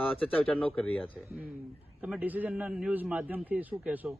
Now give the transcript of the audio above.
ચર્ચા વિચારણાઓ કરી રહ્યા છે. તમે ડિસિઝન ન્યૂઝ માધ્યમથી શું કહેશો?